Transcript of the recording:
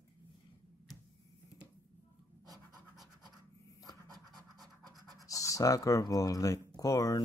Soccer ball, like corn.